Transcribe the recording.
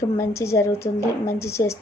మంచి జరుగుతుంది, మంచి చేస్తుంది.